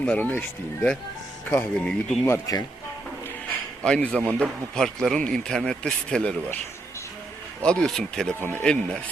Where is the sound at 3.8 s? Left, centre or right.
Centre.